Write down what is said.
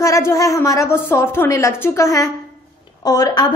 बुखारा जो है हमारा वो सॉफ्ट होने लग चुका है और अब।